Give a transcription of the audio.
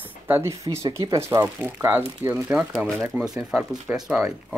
Tá difícil aqui, pessoal, por causa que eu não tenho uma câmera, né? Como eu sempre falo pros pessoal aí.